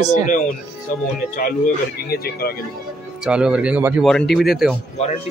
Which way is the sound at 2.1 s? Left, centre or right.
Left.